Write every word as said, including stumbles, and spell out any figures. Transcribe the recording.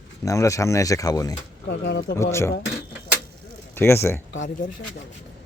না, আমরা সামনে এসে খাবো নি, বুঝছো? ঠিক আছে। কারিগরের সাথে।